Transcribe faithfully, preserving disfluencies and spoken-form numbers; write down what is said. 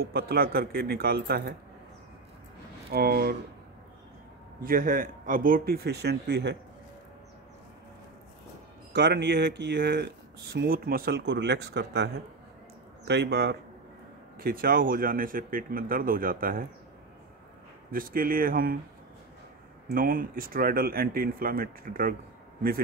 पतला करके निकालता है और यह अबोर्टिफेशिएंट भी है। कारण यह है कि यह स्मूथ मसल को रिलैक्स करता है। कई बार खिंचाव हो जाने से पेट में दर्द हो जाता है, जिसके लिए हम non steroidal anti inflammatory drug.